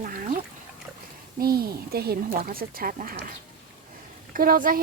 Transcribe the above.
หลัง นี่จะเห็นหัวเขาชัดๆนะคะ คือเราจะเห็น